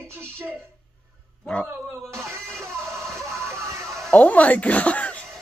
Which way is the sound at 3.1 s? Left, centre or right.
Right.